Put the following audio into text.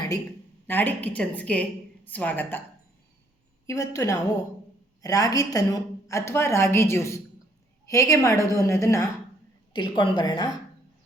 ನಾಡಿಗ್ ಕಿಚನ್ಸ್ಗೆ ಸ್ವಾಗತ. ಇವತ್ತು ನಾವು ರಾಗಿ ತನು ಅಥವಾ ರಾಗಿ ಜ್ಯೂಸ್ ಹೇಗೆ ಮಾಡೋದು ಅನ್ನೋದನ್ನು ತಿಳ್ಕೊಂಡು ಬರೋಣ.